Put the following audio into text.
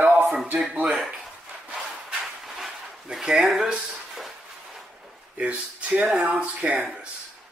All from Dick Blick. The canvas is 10-ounce canvas.